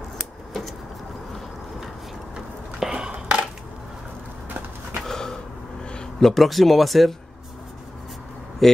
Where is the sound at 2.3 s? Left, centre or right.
Centre.